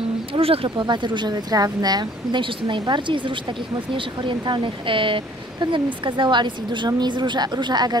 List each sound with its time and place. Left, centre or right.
0.3 s a sound: right
0.7 s speech: right
6.9 s speech: right